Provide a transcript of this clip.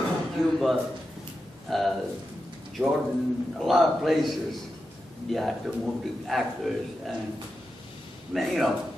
Cuba, Jordan, a lot of places. You had to move the actors and, you know.